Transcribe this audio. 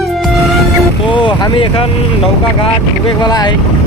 तो हम एखन नौका घाट पुगे वाला है।